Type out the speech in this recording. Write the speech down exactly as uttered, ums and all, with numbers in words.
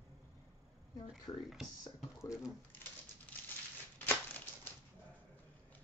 Curry, Saku Koivu.